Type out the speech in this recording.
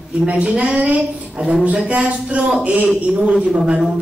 Immaginare, a Danusa Castro e in ultimo ma non